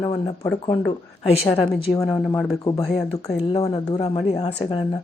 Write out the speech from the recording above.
ಪಡ್ಕೊಂಡು ಐಷಾರಾಮಿ ಜೀವನವನ್ನು ಮಾಡಬೇಕು. ಭಯ, ದುಃಖ ಎಲ್ಲವನ್ನು ದೂರ ಮಾಡಿ ಆಸೆಗಳನ್ನು.